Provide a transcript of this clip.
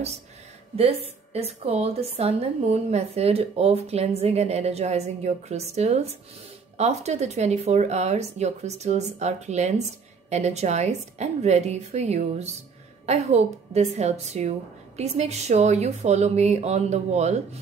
This is called the sun and moon method of cleansing and energizing your crystals. After the 24 hours, your crystals are cleansed, energized, and ready for use. I hope this helps you. Please make sure you follow me on the wall.